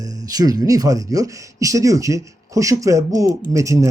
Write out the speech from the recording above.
Sürdüğünü ifade ediyor. İşte diyor ki Koşuk ve bu metinler.